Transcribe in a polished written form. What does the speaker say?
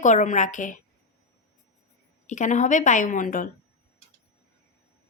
গরম রাখে। এখানে হবে বায়ুমণ্ডল।